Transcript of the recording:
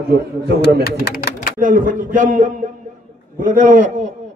Diop, je vous remercie. Dellu fa ci jàmm bu la dara.